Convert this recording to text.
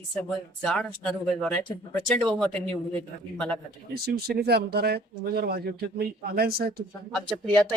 सर्व जाण असणारे उमेदवार आहेत. प्रचंड बहुमतांनी निवडून येतील ही मला खात्री आहे. हे शिवसेनेचे आमदार आहेत, उमेदवार भाजपचे आहेत, म्हणजे अलायन्स आहे तुमचा? आमच्या प्रियाताई.